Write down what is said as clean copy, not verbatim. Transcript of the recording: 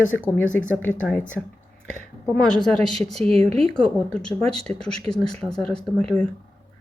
Язиком язик заплітається. Помажу зараз ще цією олійкою. О, тут же, бачите, трошки знесла, зараз домалюю.